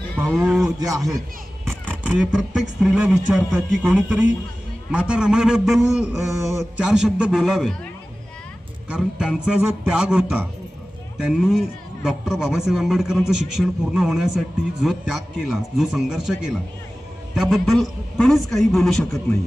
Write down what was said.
भाऊ जे आहेत ते प्रत्येक स्त्रीला विचारतात की कोणीतरी माता रमाईबद्दल चार शब्द बोलावे, कारण त्यांचा जो त्याग होता, त्यांनी डॉक्टर बाबासाहेब आंबेडकरांचं शिक्षण पूर्ण होण्यासाठी जो त्याग केला, जो संघर्ष केला, त्याबद्दल कोणीच काही बोलू शकत नाही.